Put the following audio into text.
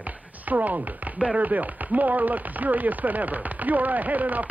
Stronger, better built, more luxurious than ever. You're ahead in a